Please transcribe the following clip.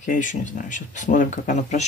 Я еще не знаю. Сейчас посмотрим, как оно.